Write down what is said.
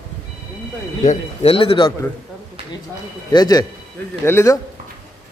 ಎಲ್ಲಿದು doctor? ಏಜೆ ಎಲ್ಲಿದು?